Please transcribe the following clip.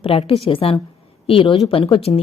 Practice చేశాను. ఈరోజు పనికొచ్చింది.